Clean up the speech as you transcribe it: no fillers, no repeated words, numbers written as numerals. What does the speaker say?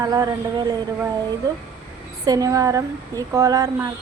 2025 శనివారం. ఈ కోలార్ మార్కెట్.